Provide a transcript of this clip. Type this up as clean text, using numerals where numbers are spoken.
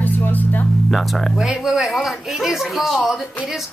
You want to sit down? No, it's all right. Wait, wait, wait, hold on. It is called.